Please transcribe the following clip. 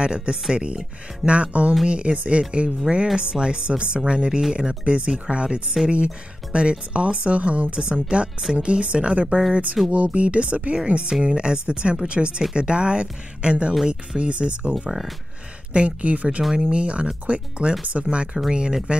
Of the city. Not only is it a rare slice of serenity in a busy, crowded city, but it's also home to some ducks and geese and other birds who will be disappearing soon as the temperatures take a dive and the lake freezes over. Thank you for joining me on a quick glimpse of my Korean adventure.